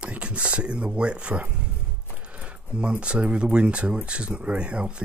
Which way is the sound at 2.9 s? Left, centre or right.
Right.